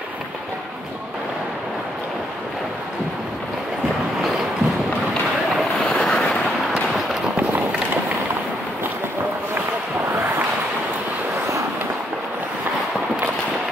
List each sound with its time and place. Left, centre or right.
5.9 s vehicle: centre
7.3 s run: right